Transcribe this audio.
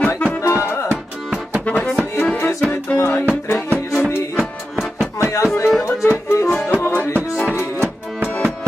Mai una, mai suiești cât mai trăiești, mai asta e tot ce îți dorești.